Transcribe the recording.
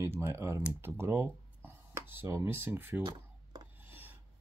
Need my army to grow, so missing few.